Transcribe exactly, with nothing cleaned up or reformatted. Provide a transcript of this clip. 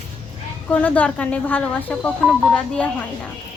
কোনো দরকার নেই, ভালোবাসা কখনো বুড়া দিয়ে হয় না।